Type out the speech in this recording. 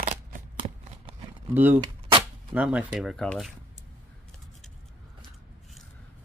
Blue. Not my favorite color.